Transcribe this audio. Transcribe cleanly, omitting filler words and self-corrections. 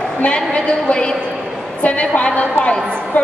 Men middleweight semi-final fights.